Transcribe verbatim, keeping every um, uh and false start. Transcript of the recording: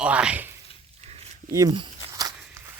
โอ้ย อิ่ม